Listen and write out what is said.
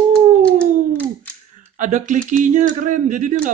Ada klikinya, keren. Jadi dia nggak